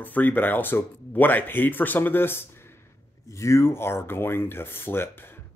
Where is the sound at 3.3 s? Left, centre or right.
Left.